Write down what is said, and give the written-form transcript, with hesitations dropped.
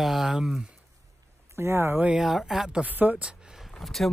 Yeah, we are at the foot of